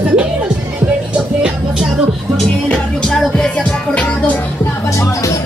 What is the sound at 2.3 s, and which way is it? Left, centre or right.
Music, centre.